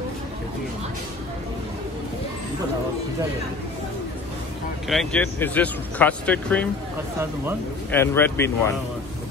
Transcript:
Can I get, is this custard cream? Custard one? And red bean one.